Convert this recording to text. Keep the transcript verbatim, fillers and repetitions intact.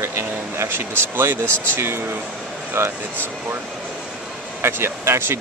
And actually display this to uh, its support. Actually, yeah, actually.